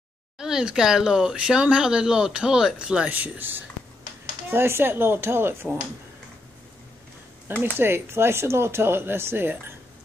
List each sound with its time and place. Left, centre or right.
0.4 s speech: centre; by 5.8 s right
7.7 s speech: right